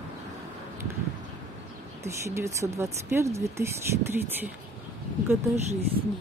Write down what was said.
1921-2003 года жизни.